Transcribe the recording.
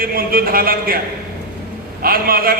म्हणतोय 10 लाख द्या. आज माझा.